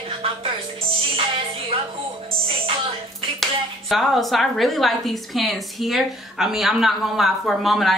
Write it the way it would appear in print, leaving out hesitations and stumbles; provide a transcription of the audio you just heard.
I'm first, she last, So I really like these pants here. I mean, I'm not gonna lie, for a moment I